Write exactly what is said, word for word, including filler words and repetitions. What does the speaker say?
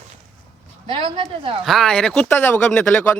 বেড়াগঙ্গাতে যাও। হ্যাঁ, এরে কুত্তা যাবো কেমনে তাহলে কোন?